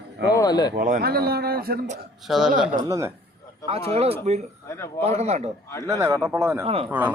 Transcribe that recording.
പ്ലവണല്ലേ? പക്ഷെ അതല്ല. അല്ലെന്നേ. ആ ചോള പറക്കുന്നുണ്ടോ? ഇല്ലെന്നേ, കട്ടപ്പളവനാ. ആണോ?